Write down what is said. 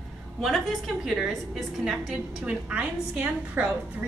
One of these computers is connected to an EinScan Pro